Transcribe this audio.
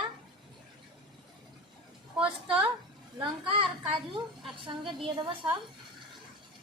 পোস্ত, লঙ্কা আর কাজু একসঙ্গে দিয়ে দেবো সব।